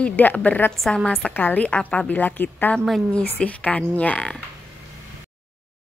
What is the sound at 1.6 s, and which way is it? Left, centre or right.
A woman's voice, centre.